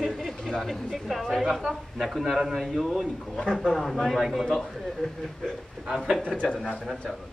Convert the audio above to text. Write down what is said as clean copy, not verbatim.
木があるんですけど、それがなくならないようにこううまいこと、あんまり取っちゃうとなくなっちゃうので。